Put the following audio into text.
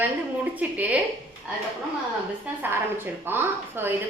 வந்து முடிச்சுட்டு அதுக்கப்புறம் பிஸ்னஸ் ஆரம்பிச்சிருக்கோம். ஸோ இது.